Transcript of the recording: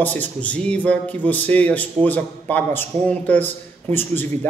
Exclusiva, que você e a esposa pagam as contas com exclusividade.